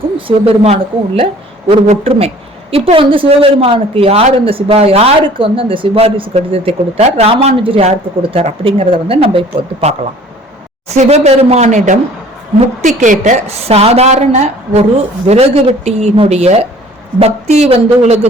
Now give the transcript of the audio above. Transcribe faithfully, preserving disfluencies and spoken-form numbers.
சிவபெருமானுக்கும் உள்ள ஒரு ஒற்றுமை. இப்போ வந்து சிவபெருமானுக்கு யார் அந்த சிபா யாருக்கு வந்து அந்த சிபாரிசு கடிதத்தை கொடுத்தார், ராமானுஜர் யாருக்கு கொடுத்தார் அப்படிங்கிறத வந்து நம்ம இப்போ வந்து பார்க்கலாம். சிவபெருமானிடம் முக்தி கேட்ட சாதாரண ஒரு விறகு வெட்டியினுடைய பக்தி வந்து உலக.